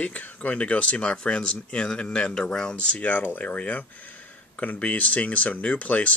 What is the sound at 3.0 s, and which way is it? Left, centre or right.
Speech, left.